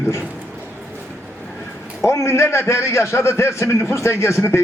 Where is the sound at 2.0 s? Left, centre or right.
Left.